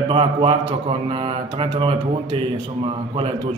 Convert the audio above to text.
Bra quarto con 39 punti, insomma, qual è il tuo